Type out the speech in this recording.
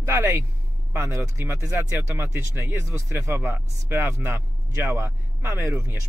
Dalej panel od klimatyzacji automatycznej jest dwustrefowa, sprawna, działa. Mamy również